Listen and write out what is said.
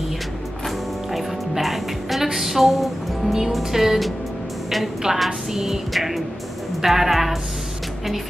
Type of bag. It looks so muted and classy and badass. And if